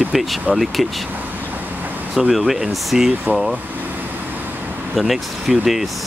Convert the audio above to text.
Seepage or leakage. So we'll wait and see for the next few days.